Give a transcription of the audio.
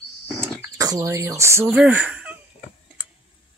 Colloidal silver.